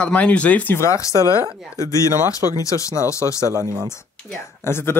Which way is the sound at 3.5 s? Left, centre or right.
Right.